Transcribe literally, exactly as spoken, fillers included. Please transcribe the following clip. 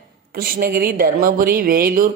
Krishnagiri, Dharmapuri, Vellore.